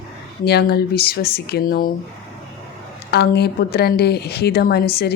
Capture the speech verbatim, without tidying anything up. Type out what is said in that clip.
ഞങ്ങൾ വിശ്വസിക്കുന്നു. അങ്ങേ പുത്രന്റെ ഹിതമനുസരിച്ച്.